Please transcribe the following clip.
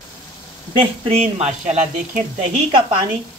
बेहतरीन माशाल्लाह। देखें दही का पानी।